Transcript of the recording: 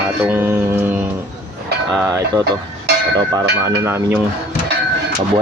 Atong ito para maano namin yung mabuhay.